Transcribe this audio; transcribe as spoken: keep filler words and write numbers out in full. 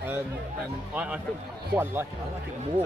Um, and I, I think I quite like it. I like it more.